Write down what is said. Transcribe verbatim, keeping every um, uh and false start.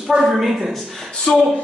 Part of your maintenance. So.